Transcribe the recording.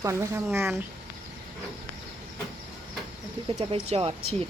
ก่อนไปทำงาน แล้วพี่ก็จะไปจอดฉีด